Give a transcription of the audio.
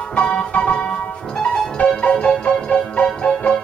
(no speech)